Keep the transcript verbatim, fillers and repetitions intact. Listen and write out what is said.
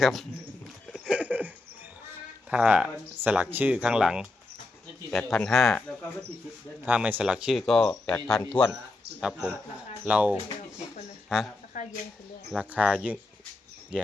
ครับ ถ้าสลักชื่อข้างหลัง แปดพันห้าร้อย ถ้าไม่สลักชื่อก็ แปดพันถ้วนครับผม เรา ฮะ ราคาเย็นขึ้นแล้ว ราคายิ่ง